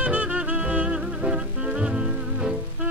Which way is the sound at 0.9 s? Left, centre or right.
Centre.